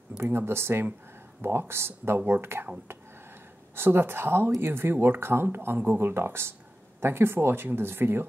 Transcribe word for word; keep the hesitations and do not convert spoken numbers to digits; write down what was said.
Bring up the same box, the word count. So that's how you view word count on Google Docs. Thank you for watching this video.